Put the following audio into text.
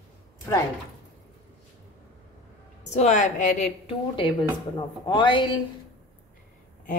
Frying. So I have added 2 tablespoons of oil.